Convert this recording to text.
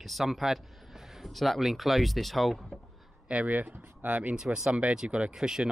Sunpad. So that will enclose this whole area into a sunbed. You've got a cushion